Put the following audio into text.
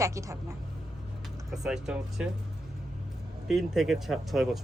একই থাকবে। সাইজটা হচ্ছে 3 থেকে 6 বছর।